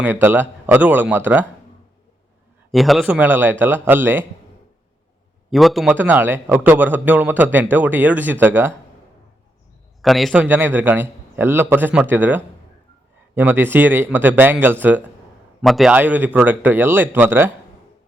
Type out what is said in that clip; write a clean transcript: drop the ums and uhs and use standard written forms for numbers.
ಇತ್ತಲ್ಲ, ಅದ್ರ ಒಳಗೆ ಮಾತ್ರ. ಈ ಹಲಸು ಮೇಳ ಎಲ್ಲ ಆಯ್ತಲ್ಲ ಅಲ್ಲೇ. ಇವತ್ತು ಮತ್ತು ನಾಳೆ ಅಕ್ಟೋಬರ್ 17 ಮತ್ತು 18 ಒಟ್ಟು 2 ದಿವಸ ಇತ್ತಾಗ ಕಾಣಿ. ಎಷ್ಟೊಂದು ಜನ ಇದ್ರು ಕಾಣಿ, ಎಲ್ಲ ಪರ್ಚೇಸ್ ಮಾಡ್ತಿದ್ರು. ಮತ್ತು ಸೀರೆ ಮತ್ತು ಬ್ಯಾಂಗಲ್ಸ್ ಮತ್ತು ಆಯುರ್ವೇದಿಕ್ ಪ್ರಾಡಕ್ಟ್ ಎಲ್ಲ ಇತ್ತು ಮಾತ್ರ.